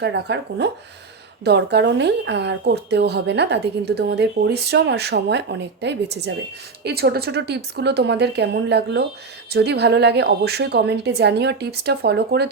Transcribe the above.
রাখার কোনো দরকারও নেই আর করতেও হবে না, তাতে কিন্তু তোমাদের পরিশ্রম আর সময় অনেকটাই বেঁচে যাবে। এই ছোট ছোট টিপসগুলো তোমাদের কেমন লাগলো? যদি ভালো লাগে অবশ্যই কমেন্টে জানিও। টিপসটা ফলো করে।